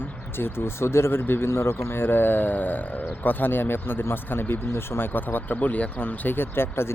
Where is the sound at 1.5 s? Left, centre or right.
Left.